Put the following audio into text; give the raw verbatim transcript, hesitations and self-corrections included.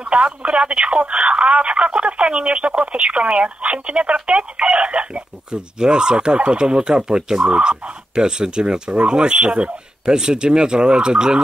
Так, в грядочку. А в каком расстоянии между косточками? Сантиметров пять? Здрасте, а как потом выкапывать-то будете? Пять сантиметров. Вы знаете, какой? Пять сантиметров — это длина.